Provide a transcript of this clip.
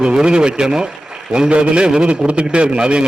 விருது வைக்கணும், உங்க இதுலேயே விருது கொடுத்துக்கிட்டே இருக்கணும். அது எங்களுக்கு.